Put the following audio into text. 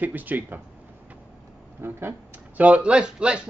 it was cheaper. Okay, so let's